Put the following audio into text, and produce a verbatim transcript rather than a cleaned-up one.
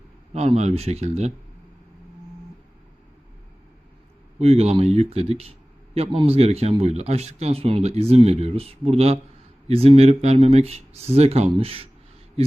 Normal bir şekilde uygulamayı yükledik. Yapmamız gereken buydu. Açtıktan sonra da izin veriyoruz. Burada izin verip vermemek size kalmış.